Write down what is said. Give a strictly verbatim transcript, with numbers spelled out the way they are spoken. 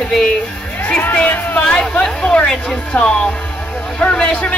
To be. She stands five foot four inches tall. Her measurement.